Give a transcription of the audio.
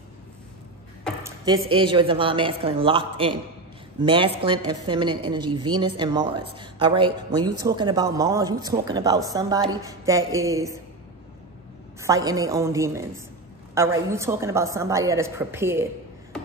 This is your divine masculine locked in. Masculine and feminine energy, Venus and Mars. All right? When you're talking about Mars, you're talking about somebody that is fighting their own demons. All right? You're talking about somebody that is prepared.